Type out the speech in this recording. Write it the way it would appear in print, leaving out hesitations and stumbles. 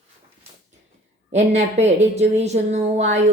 എന്നെ പേടിച്ചു വീശുന്നു വായു.